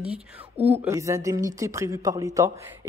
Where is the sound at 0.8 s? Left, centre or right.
Centre.